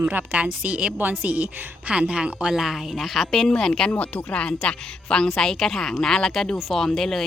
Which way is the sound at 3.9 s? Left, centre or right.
Left.